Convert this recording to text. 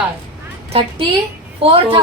34.